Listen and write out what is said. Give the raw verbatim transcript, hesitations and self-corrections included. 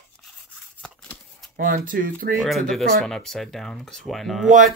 One, two, three. We're gonna do this front. One upside down, because why not? What?